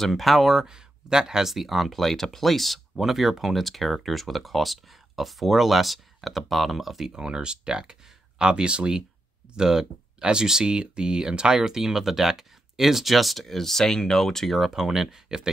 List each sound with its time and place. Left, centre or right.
0.0 s speech: centre
0.6 s speech: centre
7.1 s speech: centre
9.6 s speech: centre
14.5 s speech: centre